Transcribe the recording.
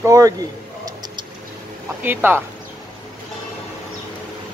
Corgi. Akita.